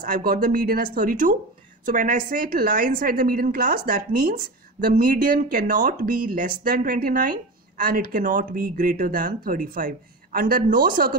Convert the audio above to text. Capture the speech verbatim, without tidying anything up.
I've got the median as thirty-two. So when I say it will lie inside the median class, that means the median cannot be less than twenty-nine and it cannot be greater than thirty-five. Under no circumstances.